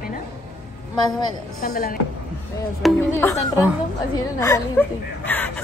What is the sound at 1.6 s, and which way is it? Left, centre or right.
Speech, left.